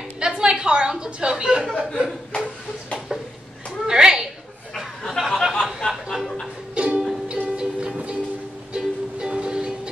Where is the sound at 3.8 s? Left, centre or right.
Centre.